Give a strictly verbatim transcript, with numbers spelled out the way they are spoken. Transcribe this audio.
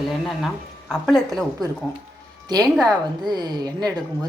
என்னென்னா, அப்பளத்தில் உப்பு இருக்கும். தேங்காய் வந்து எண்ணெய் எடுக்கும்போது.